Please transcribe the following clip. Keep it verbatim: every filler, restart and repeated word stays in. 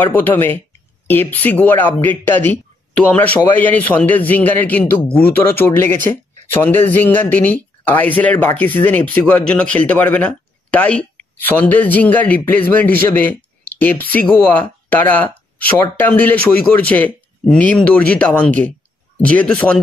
প্রথমে এফসি গোয়ার আপডেটটা দিই। তো আমরা সবাই জানি সন্দেশ ঝিঙ্গানের কিন্তু গুরুতর চোট লেগেছে। সন্দেশ ঝিঙ্গান তিনি আইএসএল এর বাকি সিজন এফসি গোয়ার জন্য খেলতে পারবে না। তাই সন্দেশ ঝিঙ্গার রিপ্লেসমেন্ট হিসেবে এফসি গোয়া তারা short term delay সই করছে নিম দর্জি তামাংকে। যেহেতু সন্দেশ।